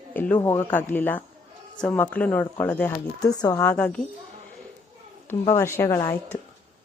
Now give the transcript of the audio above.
ಎಲ್ಲೂ ಹೋಗೋಕ್ಕಾಗಲಿಲ್ಲ. ಸೊ ಮಕ್ಕಳು ನೋಡ್ಕೊಳ್ಳೋದೇ ಆಗಿತ್ತು. ಸೊ ಹಾಗಾಗಿ ತುಂಬ ವರ್ಷಗಳಾಯಿತು.